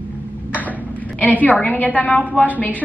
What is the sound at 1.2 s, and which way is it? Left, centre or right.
A woman's voice, left.